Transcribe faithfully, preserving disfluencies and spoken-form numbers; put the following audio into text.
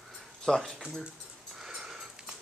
Soxy, come here.